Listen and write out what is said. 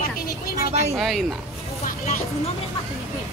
Vaina. Su nombre es Guajinicuil.